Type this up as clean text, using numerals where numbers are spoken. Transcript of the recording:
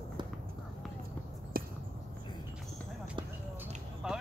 Thấy mà nó tới.